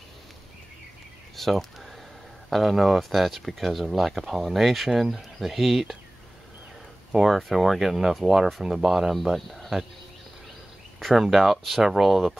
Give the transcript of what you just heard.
So I don't know if that's because of lack of pollination, the heat, or if they weren't getting enough water from the bottom, but I trimmed out several of the